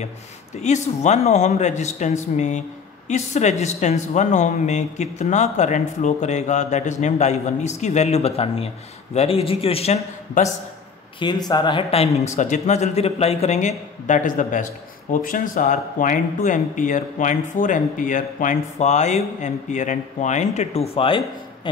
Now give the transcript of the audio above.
तो इस 1 ohm resistance में, इस रेजिस्टेंस 1 ओम में कितना करंट फ्लो करेगा, that is named I1। इसकी वैल्यू बतानी है। Very easy question, बस खेल सारा है टाइमिंग्स का, जितना जल्दी रिप्लाई करेंगे that is the best. Options are 0.2 ampere, 0.4 ampere, 0.5 ampere and 0.25।